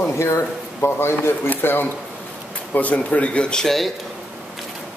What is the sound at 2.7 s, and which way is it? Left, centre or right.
Speech, left.